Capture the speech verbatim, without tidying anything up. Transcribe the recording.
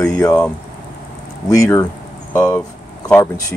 The um, leader of carbon sheet.